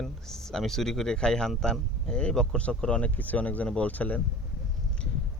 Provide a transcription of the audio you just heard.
আমি চুরি করে খাই হানতান, এই বক্কর চক্কর অনেক কিছু অনেকজনে বলছিলেন।